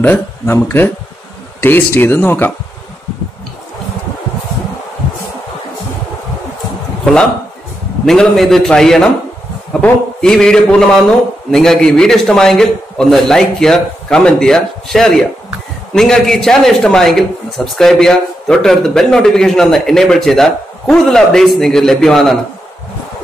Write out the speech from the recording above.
നമുക്ക് ടേസ്റ്റ് ചെയ്ത് നോക്കാം. കൊള്ളാം, നിങ്ങളും ഇത് ട്രൈ ചെയ്യണം. അപ്പോൾ ഈ വീഡിയോ പൂർണ്ണമാകുന്നു. നിങ്ങൾക്ക് ഈ വീഡിയോ ഇഷ്ടമായെങ്കിൽ ഒന്ന് ലൈക്ക് ചെയ്യുക, കമന്റ് ചെയ്യുക, ഷെയർ ചെയ്യുക. നിങ്ങൾക്ക് ഈ ചാനൽ ഇഷ്ടമായെങ്കിൽ ഒന്ന് സബ്സ്ക്രൈബ് ചെയ്യുക. തൊട്ടടുത്ത് ബെൽ നോട്ടിഫിക്കേഷൻ ഒന്ന് എനേബിൾ ചെയ്താൽ കൂടുതൽ അപ്ഡേറ്റ്സ് നിങ്ങൾക്ക് ലഭ്യമാകുന്നതാണ്.